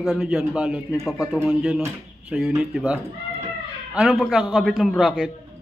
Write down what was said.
Ano dyan, balot, may papatungan dyan, no, sa unit, di ba? Anong pagkakakabit ng bracket?